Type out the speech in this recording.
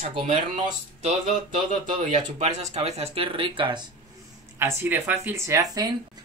A comernos todo, todo, todo y a chupar esas cabezas, qué ricas. Así de fácil se hacen.